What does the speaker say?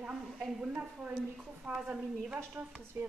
Wir haben einen wundervollen Mikrofaser-Minerva-Stoff, das wäre